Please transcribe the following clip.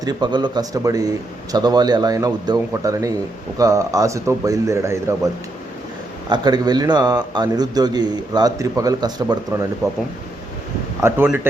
పగళ్ళు కష్టపడి చదవాలి, ఎలా అయినా ఉద్యోగం కొట్టాలని ఒక ఆశతో బయలుదేరాడు హైదరాబాద్కి. అక్కడికి వెళ్ళిన ఆ నిరుద్యోగి రాత్రి పగలు కష్టపడుతున్నాడండి పాపం. అటువంటి.